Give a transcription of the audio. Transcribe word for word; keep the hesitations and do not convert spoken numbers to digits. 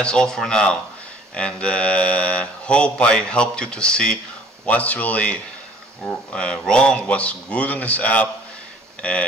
That's all for now, and uh, hope I helped you to see what's really uh, wrong, what's good on this app. Uh,